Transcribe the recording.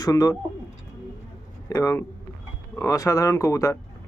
সুন্দর এবং অসাধারণ কবুতর।